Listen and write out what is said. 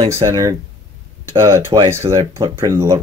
Center twice because I printed the